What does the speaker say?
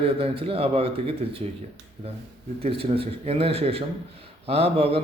ഏതാണെന്ന് വെച്ചാൽ ആ ഭാഗത്തേക്ക് തിരിച്ച് വയ്ക്കുക. ഇതാണ് ഇത് തിരിച്ചതിന് ശേഷം, എന്നതിന് ശേഷം ആ ഭാഗം.